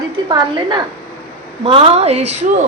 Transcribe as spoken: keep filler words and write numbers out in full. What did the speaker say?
দিতে পারলে না? মা এসো।